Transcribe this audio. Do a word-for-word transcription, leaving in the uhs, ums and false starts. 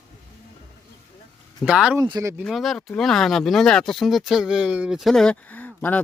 দারুণ ছেলে, বিনোদার তুলনা হয় না। বিনোদা এত সুন্দর ছেলে ছেলে মানে।